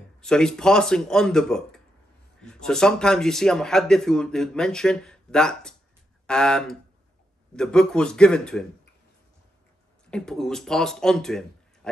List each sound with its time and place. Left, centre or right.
0.2 s speech: centre
10.1 s speech: centre